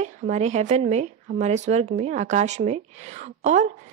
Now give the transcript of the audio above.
हमारे हेवन में, हमारे स्वर्ग में, आकाश में। और।